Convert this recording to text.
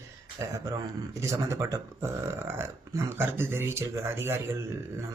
அப்புறம் இது சம்மந்தப்பட்ட நாங்கள் கருத்து தெரிவிச்சிருக்கிற அதிகாரிகள்.